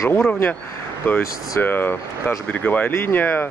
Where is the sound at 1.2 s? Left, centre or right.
Left.